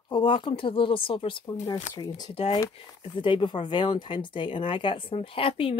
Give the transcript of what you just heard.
Well, welcome to Little Silver Spoon Nursery, and today is the day before Valentine's Day, and I got some happy